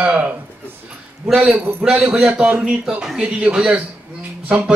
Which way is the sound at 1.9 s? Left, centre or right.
Right.